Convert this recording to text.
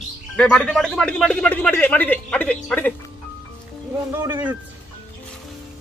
দে, মাটি দে, মাটি দে, মাটি দে, মাটি দে, মাটি দে, মাটি দে, মাটি দে, মাটি দে, মাটি দে। গন্ধ উঠে গেছে।